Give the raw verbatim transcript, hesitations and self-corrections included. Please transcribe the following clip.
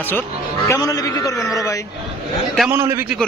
বাছুর। কেমন হলে বিক্রি করবেন বড় ভাই? কেমন হলে বিক্রি করবেন?